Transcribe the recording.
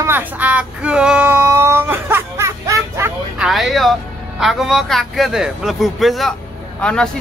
Mas Agung. Ayo, aku mau kaget deh, mlebu bis kok ana.